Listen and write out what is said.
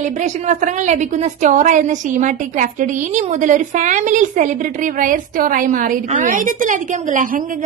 Celebration വസ്ത്രങ്ങൾ ലഭിക്കുന്ന സ്റ്റോറായിരുന്ന Seematti crafted ഇനി മുതൽ ഒരു family celebratory wear സ്റ്റോറായി മാറിയിരിക്കുന്നു. 1000-ത്തിലധികം ലെഹങ്കകൾ.